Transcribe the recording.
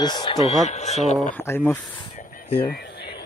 It's too hot, so I move here.